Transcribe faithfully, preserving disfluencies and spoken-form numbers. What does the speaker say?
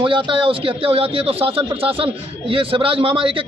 हो जाता है या उसकी हत्या हो जाती है तो शासन प्रशासन ये शिवराज मामा एक एक।